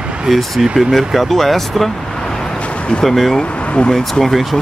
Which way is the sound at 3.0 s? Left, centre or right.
Centre.